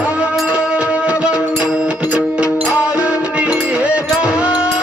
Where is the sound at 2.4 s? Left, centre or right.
Left.